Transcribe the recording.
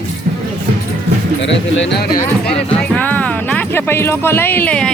ઘરેથી લઈને આવે ને. હા, નાખે પછી લોકો લઈ લે.